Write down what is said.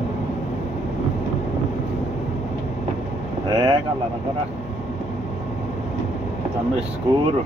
É, galera, agora tá no escuro.